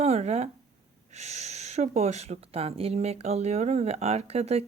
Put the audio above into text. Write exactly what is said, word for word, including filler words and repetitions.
Sonra şu boşluktan ilmek alıyorum ve arkadaki